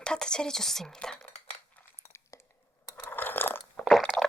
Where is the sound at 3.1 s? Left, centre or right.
Left.